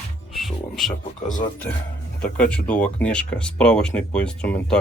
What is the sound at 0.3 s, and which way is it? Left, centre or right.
Music, centre.